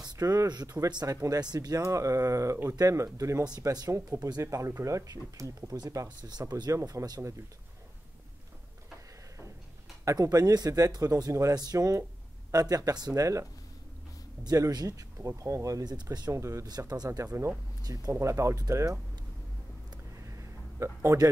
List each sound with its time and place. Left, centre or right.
0.0 s a sound: right
0.5 s speech: right
1.0 s speech: right
1.4 s speech: right
1.8 s speech: right
6.0 s speech: right
6.4 s speech: right
10.0 s speech: right
13.1 s speech: right
14.4 s speech: right
16.3 s speech: right
16.6 s speech: right
18.2 s speech: right
20.2 s a sound: right